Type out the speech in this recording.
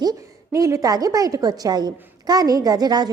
నీళ్లు తాగి బయటకొచ్చాయి. కానీ గజరాజు.